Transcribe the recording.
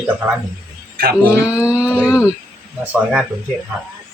กับพระนี่ ครับผม มาซอยงานผมเทศครับ